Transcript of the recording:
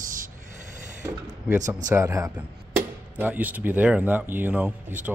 We had something sad happen. That used to be there, and that, you know, used to